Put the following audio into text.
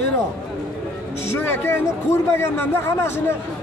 Eron. Shu aka, endi ko'rmaganman-da hammasini.